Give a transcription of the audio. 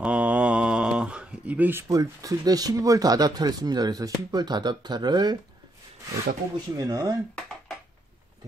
220V 대 12V 아답터를 씁니다. 그래서 12V 아답터를 여기다 꼽으시면은.